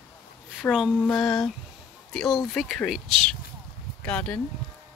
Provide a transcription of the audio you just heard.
From the old vicarage garden.